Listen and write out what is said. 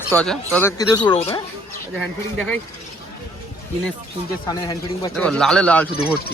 তো আছে তাদের কি দিয়ে শুরু করবো? আচ্ছা, হ্যান্ড ফিডিং দেখাই। তিনটে সানের হ্যান্ড ফিডিং বাচ্চা। দেখো, লালে লাল শুধু ভর্তি।